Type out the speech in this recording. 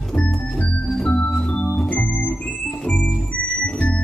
(no speech)